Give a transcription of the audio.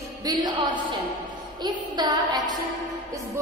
Will or shall. If the action is